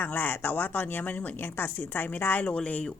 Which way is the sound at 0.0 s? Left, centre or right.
Left.